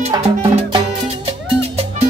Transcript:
(no speech)